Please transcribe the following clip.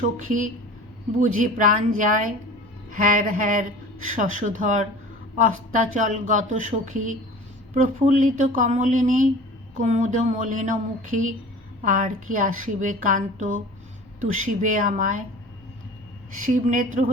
সখী বুঝি প্রাণ যায়, হ্যার হ্যার শশধর অস্তাচল গত সখী, প্রফুল্লিত কমলিনী কুমুদ মলিন মুখী, আর কি আসিবে কান্ত তুষিবে আমায়। শিবনেত্র।